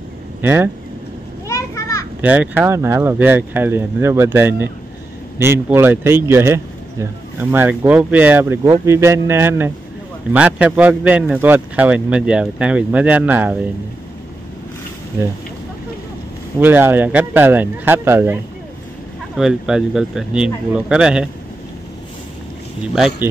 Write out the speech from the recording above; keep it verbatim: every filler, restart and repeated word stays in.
હે ભેળ ખાવા ને? હાલો ભેળ ખાઈ લઈએ. જો બધાને નીંદ પોળો થઈ ગયો હે. અમારે ગોપી, આપણી ગોપી બેન ને હે ને માથે પગ દે ને તો જ ખાવાની મજા આવે, ત્યાં સુધી મજા ના આવે એને. ઉળ્યા કરતા જાય ને ખાતા જાય. ઓલી બાજુ ગલપે નીંદ પૂળો કરે છે, એ બાકી.